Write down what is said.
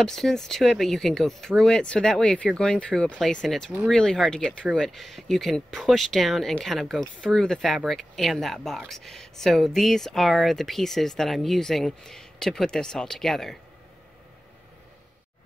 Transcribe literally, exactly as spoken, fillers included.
Substance to it, but you can go through it. So that way, if you're going through a place and it's really hard to get through it, you can push down and kind of go through the fabric and that box. So these are the pieces that I'm using to put this all together.